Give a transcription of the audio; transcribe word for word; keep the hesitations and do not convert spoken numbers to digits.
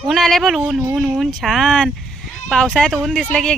ऊन आले बोल, ऊन ऊन ऊन छान. पावसाळ्यात ऊन दिसलं की.